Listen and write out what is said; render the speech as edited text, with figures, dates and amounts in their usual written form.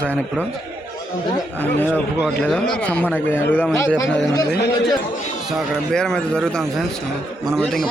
ఆయన ఇప్పుడు ఆయన ఏదో ఒప్పుకోవట్లేదు. సో మనకి అడుగుదాం ఎంత చెప్పినది అనేది. సో అక్కడ బేరం అయితే జరుగుతుంది ఫ్రెండ్స్. మనమైతే ఇంకా.